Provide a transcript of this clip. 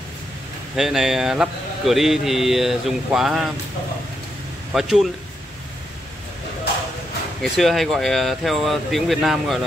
Hệ này lắp cửa đi thì dùng khóa chun. Ngày xưa hay gọi theo tiếng Việt Nam gọi là.